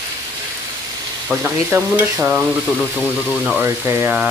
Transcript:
Pag nakita mo na siyang luto-lutong-luto na or kaya